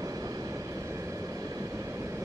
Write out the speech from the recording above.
(no speech)